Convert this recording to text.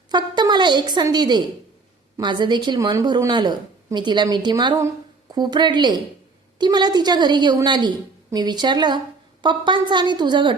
फक्त मला एक संधी दे. माझं देखील मन भरून आलं. मी तिला मिठी मारून खूप रडले. ती मला तिच्या घरी घेऊन आली. मी विचारलं, पप्पांचा आणि तुझा.